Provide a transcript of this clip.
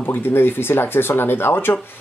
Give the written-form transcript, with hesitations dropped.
Un poquitín de difícil acceso en la net A8.